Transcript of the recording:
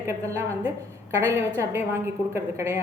இருக்கிறதெல்லாம் வந்து கடையில் வச்சு அப்படியே வாங்கி கொடுக்கறது கிடையாது.